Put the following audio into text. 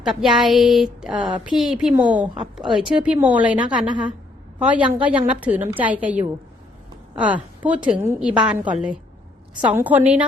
กับยาย พี่โมเอ่ยชื่อพี่โมเลยนะกันนะคะ เพราะยังนับถือน้ำใจแกอยู่ พูดถึงอีบานก่อนเลย สองคนนี้นะ